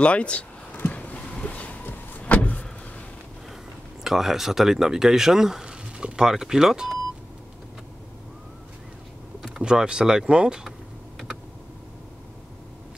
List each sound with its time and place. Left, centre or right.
0.0 s speech: left
0.7 s vehicle: left
4.0 s speech: centre
9.6 s speech: centre